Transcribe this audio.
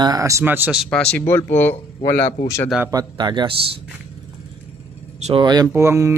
As much as possible po, wala po siya dapat tagas. So ayan po ang